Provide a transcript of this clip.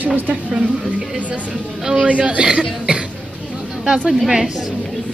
It was different. Oh my god. That's like the best.